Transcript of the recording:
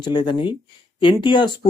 లేదని ఎన్టీఆర్.